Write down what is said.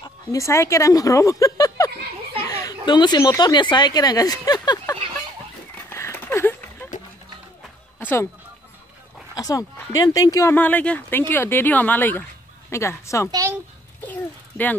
Nia sa'e kedan Maromak. Tunggu si motór nia sa'e kedan, guys. Asom. Asom. Dehan thank you amá lai ka. Thank you daddy amá lai ka. Ne'e ka, Som. Thank you. Dehan.